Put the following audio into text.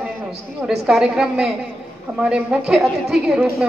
हैं उसकी। और इस कार्यक्रम में हमारे मुख्य अतिथि के रूप में।